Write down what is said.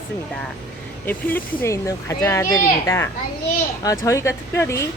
습니다. 예, 필리핀에 있는 과자들입니다. 저희가 특별히